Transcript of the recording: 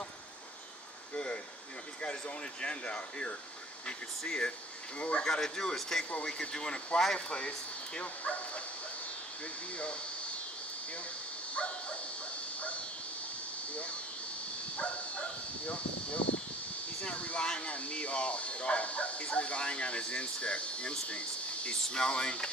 Good. You know, he's got his own agenda out here. You can see it. And what we've got to do is take what we could do in a quiet place. Heel. Good heel. Heel. Heel. Heel. Heel. He's not relying on me at all. He's relying on his instincts. He's smelling.